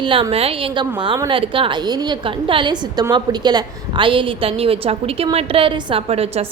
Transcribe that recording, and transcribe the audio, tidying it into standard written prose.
இல்லாமல் எங்கள் மாமனாருக்கு அயலியை கண்டாலே சுத்தமாக பிடிக்கல. அயலி தண்ணி வச்சா குடிக்க மாட்டுறாரு, சாப்பாடு வச்சா.